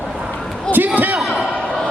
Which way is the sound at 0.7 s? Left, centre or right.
Right.